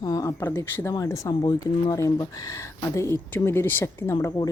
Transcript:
അപ്രതീക്ഷിതമായിട്ട് സംഭവിക്കുന്നു എന്ന് പറയുമ്പോൾ അത് ഏറ്റവും വലിയൊരു ശക്തി നമ്മുടെ കൂടെ.